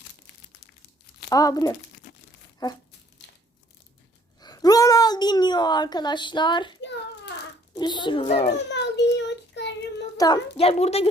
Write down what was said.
Aa, bu ne? Heh. Ronaldinho arkadaşlar. Ya. Bir sürü Ronaldinho. Ronaldinho çıkarım. Tamam, gel burada.